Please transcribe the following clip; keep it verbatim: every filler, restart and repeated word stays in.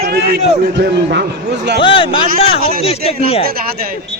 দাঁড়িয়েছেন। ওই মান্ডা hockey stick নিয়ে।